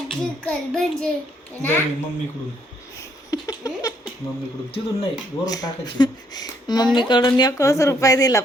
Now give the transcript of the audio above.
Chicken म्हणजे ना. नाही, मम्मीकडून, मम्मीकडून, तिथून नाही, वरून टाकायची. मम्मीकडून 1 रुपये दिला.